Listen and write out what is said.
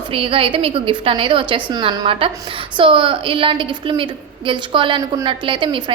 ఫ్రీగా అయితే మీకు గిఫ్ట్ అనేది వచ్చేస్తుంది అనమాట. సో ఇలాంటి గిఫ్ట్లు మీరు గెలుచుకోవాలనుకున్నట్లయితే మీ